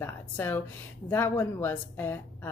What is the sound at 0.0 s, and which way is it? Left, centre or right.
Speech, centre.